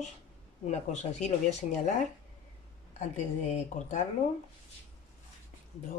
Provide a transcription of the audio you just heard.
Una cosa así, lo voy a señalar antes de cortarlo. 2.